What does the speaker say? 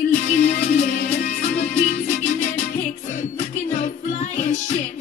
Licking your lips. I'ma be taking them pics, looking all fly and shit.